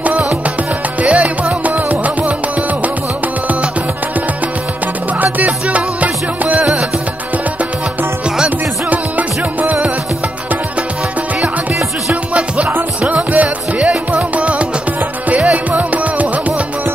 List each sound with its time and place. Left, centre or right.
1.0 s music: right
5.2 s music: right
6.6 s music: centre
8.9 s music: right
13.4 s music: right